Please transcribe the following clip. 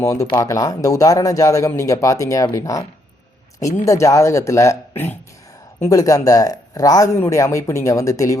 வந்து பார்க்கலாம். இந்த உதாரண ஜாதகம் நீங்கள் பார்த்தீங்க அப்படின்னா இந்த ஜாதகத்தில் உங்களுக்கு அந்த ராகுவினுடைய அமைப்பு நீங்கள் வந்து தெளிவாக.